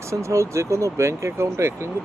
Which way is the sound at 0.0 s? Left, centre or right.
Right.